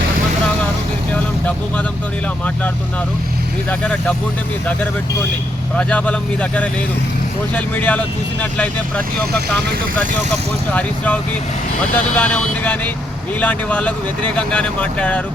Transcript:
హనుమంతరావు గారు, మీరు కేవలం డబ్బు మదంతో ఇలా మాట్లాడుతున్నారు. మీ దగ్గర డబ్బు ఉంటే మీ దగ్గర పెట్టుకోండి, ప్రజాబలం మీ దగ్గర లేదు. సోషల్ మీడియాలో చూసినట్లయితే ప్రతి ఒక్క కామెంట్, ప్రతి ఒక్క పోస్ట్ హరీష్ రావుకి మద్దతుగానే ఉంది, కానీ మీలాంటి వాళ్లకు వ్యతిరేకంగానే మాట్లాడారు.